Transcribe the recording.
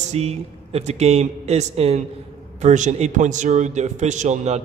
See if the game is in version 8.0, the official, not